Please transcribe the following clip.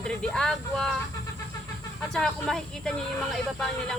De Agua. At saka kung makikita niyo yung mga iba pa nilang